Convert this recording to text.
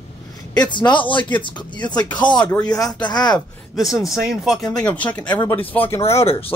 It's not like it's like COD where you have to have this insane fucking thing of checking everybody's fucking routers.